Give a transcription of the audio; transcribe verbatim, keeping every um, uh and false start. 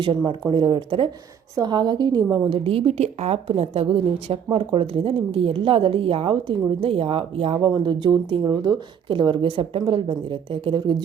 ಮಾಡ್ಕೊಂಡಿರೋರು ಇರ್ತಾರೆ. ಸೊ ಹಾಗಾಗಿ ನಿಮ್ಮ ಒಂದು D B T ಆ್ಯಪನ್ನ ತೆಗೆದು ನೀವು ಚೆಕ್ ಮಾಡ್ಕೊಳ್ಳೋದ್ರಿಂದ ನಿಮಗೆ ಎಲ್ಲದರಲ್ಲಿ ಯಾವ ತಿಂಗಳಿಂದ ಯಾವ ಯಾವ ಒಂದು ಜೂನ್ ತಿಂಗಳದು ಕೆಲವರಿಗೆ ಸೆಪ್ಟೆಂಬರಲ್ಲಿ ಬಂದಿರುತ್ತೆ, ಕೆಲವರಿಗೆ.